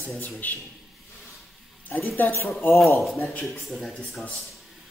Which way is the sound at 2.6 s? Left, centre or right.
Left.